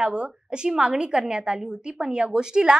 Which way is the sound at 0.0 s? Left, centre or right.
Centre.